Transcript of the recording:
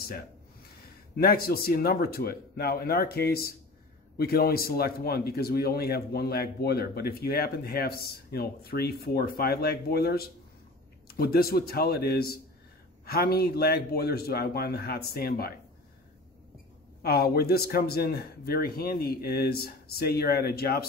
Next, you'll see a number to it. Now, in our case, we can only select one because we only have one lag boiler. But if you happen to have, 3, 4, 5 lag boilers, what this would tell it is how many lag boilers do I want in the hot standby. Where this comes in very handy is, say you're at a job